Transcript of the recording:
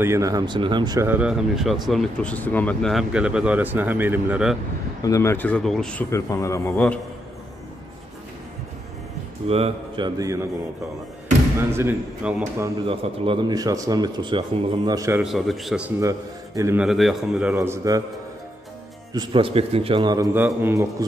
Yenə həmçinin həm şəhərə, həm İnşaatçılar metrosu istiqamətinə, həm Qələbə dairəsinə, həm elmlərə, həm də mərkəzə doğru super panorama var. Və gəldik yenə qonaq otağına. Mənzilin məlumatlarını bir daha xatırladım. İnşaatçılar metrosu yaxınlığında, Şərifzadə küçəsində, elmlərə də yaxın bir ərazidə, düz prospektin kənarında 19.